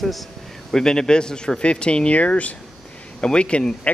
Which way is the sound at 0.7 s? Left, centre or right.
Centre.